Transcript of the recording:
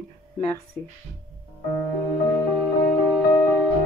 Merci.